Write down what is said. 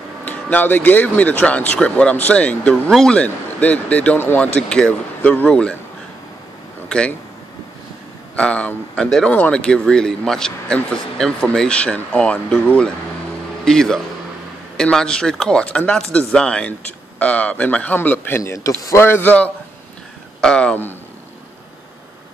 Now, they gave me the transcript, what I'm saying, the ruling. They don't want to give the ruling, okay? And they don't want to give really much information on the ruling either in magistrate courts. And that's designed, in my humble opinion, to further